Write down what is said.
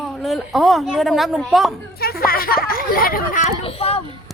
เรืออ๋อเรือดำน้ำลุงป้อม ใช่ค่ะเรือดำน้ำลุงป้อม